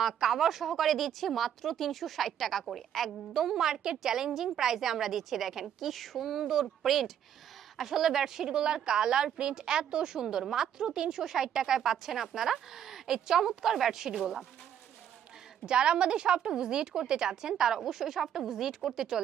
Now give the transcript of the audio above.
Cover সহকারে দিচ্ছি মাত্র 360 টাকা করে, একদম মার্কেট চ্যালেঞ্জিং প্রাইসে আমরা দিচ্ছি। দেখেন কি সুন্দর প্রিন্ট, আসলে বেডশিটগুলোর কালার প্রিন্ট এত সুন্দর, মাত্র 360 টাকায় পাচ্ছেন আপনারা এই চমৎকার বেডশিটগুলো। যারা আমাদের শপটা ভিজিট করতে চাচ্ছেন তারা অবশ্যই শপটা ভিজিট করতে চলে।